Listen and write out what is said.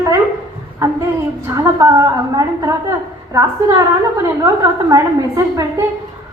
Time అంతే చాలా బాగా మేడం తర్వాత రాస్తున్నారా అని ఒక 2 రోజుల తర్వాత మేడం మెసేజ్ పెడితే.